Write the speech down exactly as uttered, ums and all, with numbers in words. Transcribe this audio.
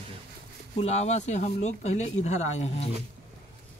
पुलावा से हम लोग पहले इधर आए हैं।